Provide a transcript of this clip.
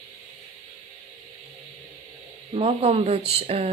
Mogą być